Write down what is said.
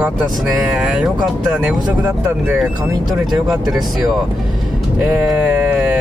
かったですね。よかった。寝不足だったんで仮眠取れてよかったですよ。